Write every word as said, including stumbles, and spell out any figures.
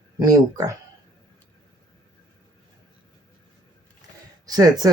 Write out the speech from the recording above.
Мілка. Все, це.